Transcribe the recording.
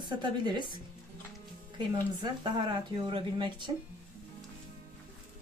Islatabiliriz kıymamızı daha rahat yoğurabilmek için.